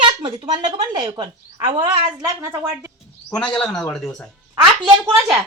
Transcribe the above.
आतमध्ये तुम्हाला नग म्हणलंय कोण? अहो, आज लग्नाचा वाढदिवस. कोणाच्या लग्नाचा वाढदिवस आहे? आपल्या आणि कुणाच्या?